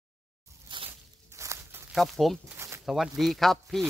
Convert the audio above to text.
ครับผม สวัสดีครับพี่